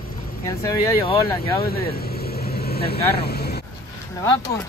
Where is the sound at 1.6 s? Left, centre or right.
Left.